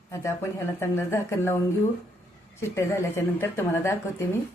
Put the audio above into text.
आता आपण ह्याला चांगलं झाकण लावून घेऊ. शिट्ट्या झाल्याच्या नंतर तुम्हाला दाखवते मी.